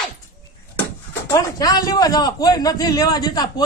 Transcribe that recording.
પણ ક્યાં લેવા જવા? કોઈ નથી લેવા જતા.